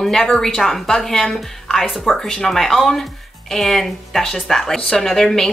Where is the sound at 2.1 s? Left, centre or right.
Centre.